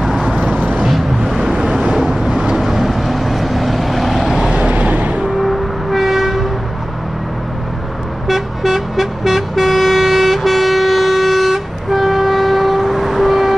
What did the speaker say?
(no speech)